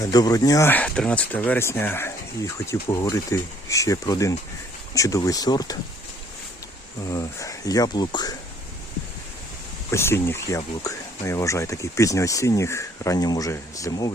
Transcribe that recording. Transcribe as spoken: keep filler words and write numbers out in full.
Доброго дня, тринадцяте вересня, і хотів поговорити ще про один чудовий сорт яблук, осінніх яблук. Ну, я вважаю, таких пізньоосінніх, ранньо, може, зимових.